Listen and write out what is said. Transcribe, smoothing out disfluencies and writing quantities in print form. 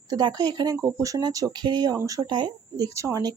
তো দেখো এখানে গোপুসোনার চোখের এই অংশটায় দেখছো অনেক।